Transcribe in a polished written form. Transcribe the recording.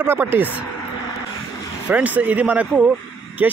Properties. Friends, ఇది మనకు.